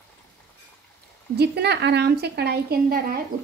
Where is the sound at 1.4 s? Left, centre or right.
Right.